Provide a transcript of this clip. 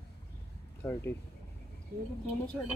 30। ये तो दोनों साइड।